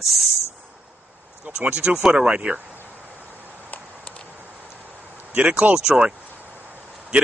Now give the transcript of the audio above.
22 footer right here. Get it close, Troy. Get